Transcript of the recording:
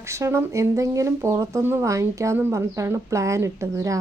ഭക്ഷണം എന്തെങ്കിലും പുറത്തുനിന്ന് വാങ്ങിക്കാമെന്നും പറഞ്ഞിട്ടാണ് പ്ലാൻ ഇട്ടത്.